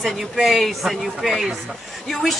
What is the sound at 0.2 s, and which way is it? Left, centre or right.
Speech, centre.